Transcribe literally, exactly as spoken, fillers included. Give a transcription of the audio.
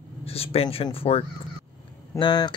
suspension fork na.